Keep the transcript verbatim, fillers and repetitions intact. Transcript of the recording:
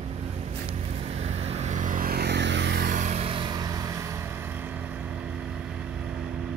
(no speech)